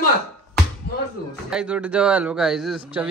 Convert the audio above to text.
मार, मार तू। गाइस उठ जाओ, हेलो गाइस।